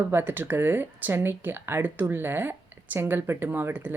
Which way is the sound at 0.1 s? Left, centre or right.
Right.